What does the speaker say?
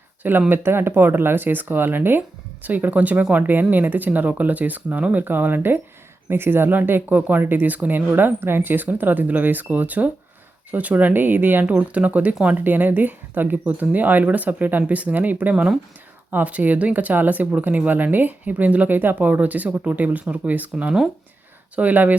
So ఇలా మెత్తగా అంటే పౌడర్ లాగా చేసుకోవాలండి. సో ఇక్కడ కొంచెమే క్వాంటిటీ అని నేనైతే చిన్న రోకల్లో చేసుకున్నాను. మీరు కావాలంటే మిక్సీ జార్లో అంటే ఎక్కువ క్వాంటిటీ తీసుకుని నేను కూడా గ్రైండ్ చేసుకుని తర్వాత ఇందులో వేసుకోవచ్చు. సో చూడండి, ఇది అంటే ఉడుకుతున్న కొద్దీ క్వాంటిటీ అనేది తగ్గిపోతుంది. ఆయిల్ కూడా సపరేట్ అనిపిస్తుంది, కానీ ఇప్పుడే మనం ఆఫ్ చేయొద్దు, ఇంకా చాలాసేపు ఉడకనివ్వాలండి. ఇప్పుడు ఇందులోకి అయితే ఆ పౌడర్ వచ్చేసి ఒక 2 టేబుల్ స్పూన్ వరకు వేసుకున్నాను. సో ఇలా.